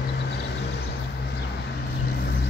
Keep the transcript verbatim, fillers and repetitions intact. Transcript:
(no speech)